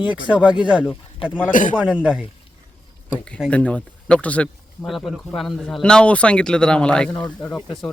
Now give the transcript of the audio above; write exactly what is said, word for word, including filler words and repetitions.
एक सहभागी झालो, त्यात मला खूप आनंद आहे. ओके, धन्यवाद डॉक्टर साहेब. मला पण खूप आनंद झाला. नाव सांगितलं तर आम्हाला ऐक. माझं नाव डॉक्टर.